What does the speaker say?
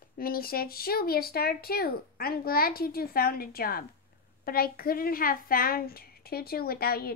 Minnie said, "She'll be a star too. I'm glad Tutu found a job. But I couldn't have found Tutu without you.